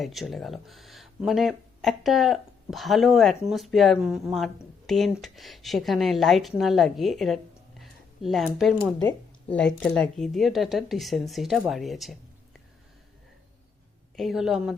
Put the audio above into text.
চলে গেল। মানে একটা ভালো অ্যাটমসফিয়ার, টেন্ট, সেখানে লাইট না লাগিয়ে এরা ল্যাম্পের মধ্যে লাইটটা লাগিয়ে দিয়ে ওটা একটা ডিসেন্সিটা বাড়িয়েছে। এই হলো আমাদের।